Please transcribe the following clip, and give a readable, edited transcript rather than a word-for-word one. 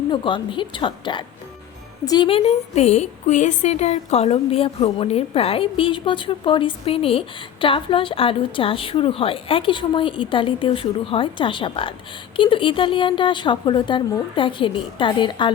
গন্ধের ছত্রাক। জিমেনেজ দে কুয়েসেডার কলম্বিয়া ভ্রমণের প্রায় 20 বছর পর স্পেনে ট্রাফলস আলু চাষ শুরু হয়। একই সময়ে ইতালিতেও শুরু হয় চাষাবাদ। কিন্তু ইতালিয়ানরা সফলতার মুখ দেখেনি। তাদের আলু।